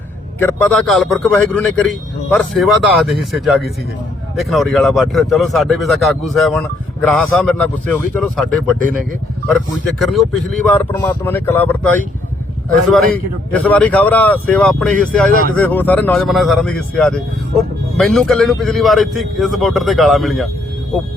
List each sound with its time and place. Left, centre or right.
0.3 s speech: centre
10.0 s speech: centre
13.5 s speech: centre
15.3 s speech: right
15.5 s speech: centre